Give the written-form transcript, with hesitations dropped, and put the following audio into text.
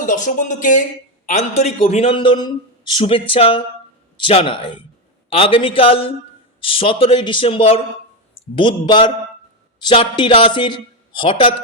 দর্শক বন্ধুকে আন্তরিক অভিনন্দন, শুভেচ্ছা জানাই। আগামীকাল 17ই ডিসেম্বর বুধবার চারটি রাশির হঠাৎ।